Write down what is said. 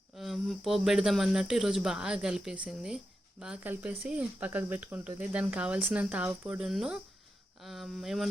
పోపు పెడదాం అన్నట్టు ఈరోజు బాగా కలిపేసింది. బాగా కలిపేసి పక్కకు పెట్టుకుంటుంది. దానికి కావాల్సినంత ఆవపొడును. ఏమంటారు.